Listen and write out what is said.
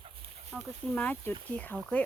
เฮาก็สิมาจุดที่เขาเคย